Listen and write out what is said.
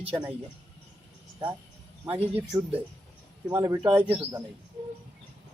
इच्छा नाही आहे. काय, माझी जीभ शुद्ध आहे, ती मला विटाळायची सुद्धा नाही.